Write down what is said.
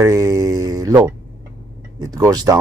Very low. It goes down.